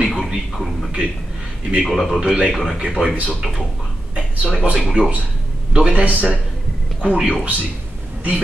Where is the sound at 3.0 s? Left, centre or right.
Centre.